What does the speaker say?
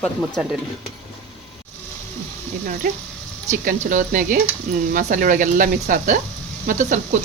ಹೊತ್ತು ಮುಚ್ಚನ್ರಿ. ಇದು ನೋಡಿರಿ, ಚಿಕನ್ ಚಲೋ ಹೊತ್ನಾಗೆ ಮಸಾಲೆ ಒಳಗೆಲ್ಲ ಮಿಕ್ಸ್ ಆತು. ಮತ್ತು ಸ್ವಲ್ಪ.